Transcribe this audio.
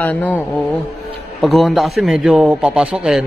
Ano, oo. Pag Honda kasi medyo papasok eh.